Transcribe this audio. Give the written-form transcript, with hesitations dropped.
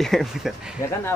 Benar. Ya kan.